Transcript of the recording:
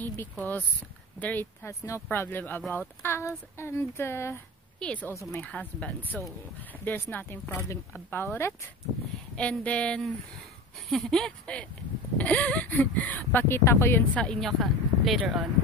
Because there it has no problem about us, and he is also my husband, so there's nothing problem about it. And then pakita ko yun sa inyo later on.